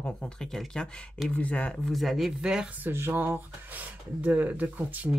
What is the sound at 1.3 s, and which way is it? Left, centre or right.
Speech, left.